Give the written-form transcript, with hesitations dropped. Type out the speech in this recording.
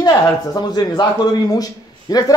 Jiné herce, samozřejmě záchodový muž. Jinak teda.